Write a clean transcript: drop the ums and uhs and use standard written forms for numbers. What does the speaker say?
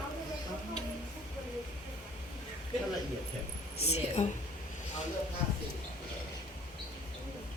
ละเอียดแท้ ຊິເອົາ